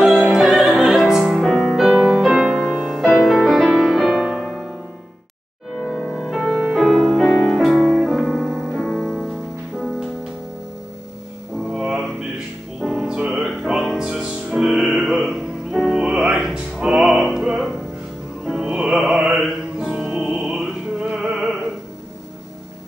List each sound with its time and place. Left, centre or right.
0.2 s music: centre
5.8 s music: centre
11.7 s mantra: centre
12.8 s music: centre
20.2 s music: right
21.2 s music: centre